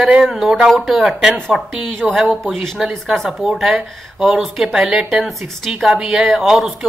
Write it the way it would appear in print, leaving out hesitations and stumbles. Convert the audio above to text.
करें, no doubt 1040 जो है वो पोजिशनल इसका सपोर्ट है और उसके पहले 1060 का भी है और उसके